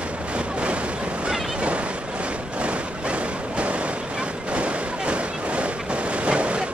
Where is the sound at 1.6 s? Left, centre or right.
Right.